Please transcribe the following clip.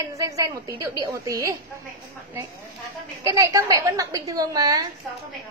Gen gen một tí, điệu điệu một tí. Đấy. Cái này các mẹ vẫn mặc bình thường mà.